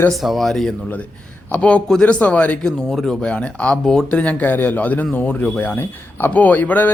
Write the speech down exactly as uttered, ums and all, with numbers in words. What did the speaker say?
സവാരി എന്നുള്ളത്. അപ്പോൾ കുതിര സവാരിക്ക് നൂറ് രൂപയാണ്. ആ ബോട്ടിൽ ഞാൻ കയറിയല്ലോ, അതിന് നൂറ് രൂപയാണ്. അപ്പോൾ ഇവിടെ.